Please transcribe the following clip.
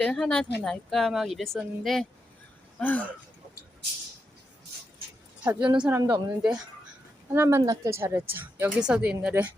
하나 더 날까 막 이랬었는데, 아휴, 자주 오는 사람도 없는데 하나만 낳길 잘했죠. 여기서도 옛날에.